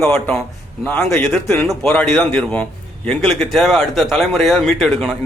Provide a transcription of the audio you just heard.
வட்டம் நாங்கள் எதிர்த்து நின்று போராடி தான் தீர்வோம். எங்களுக்கு தேவை அடுத்த தலைமுறையை மீட்டெடுக்கணும்.